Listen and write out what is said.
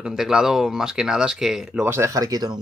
Un teclado más que nada es que lo vas a dejar quieto en un